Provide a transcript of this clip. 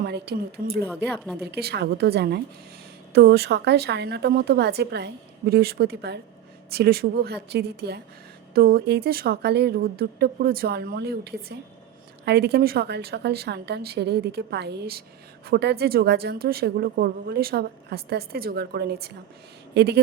আমার একটি নতুন ব্লগে আপনাদেরকে স্বাগত জানাই। তো সকাল 9:30 মতো বাজে প্রায়, বৃহস্পতিবার ছিল শুভ ভাতৃদ্বিতীয়া। তো এই যে সকালের রোদ্দুরটা পুরো ঝলমলে উঠেছে, আর এদিকে আমি সকাল সকাল স্নান টান সেরে এদিকে পায়েস ফোটার যে জোগাড় যন্ত্র সেগুলো করবো বলে সব আস্তে আস্তে জোগাড় করে নিচ্ছিলাম। এদিকে।